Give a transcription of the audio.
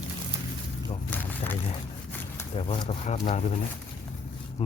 ดอกงามใจเลย แต่ว่าสภาพนางเป็นแบบนี้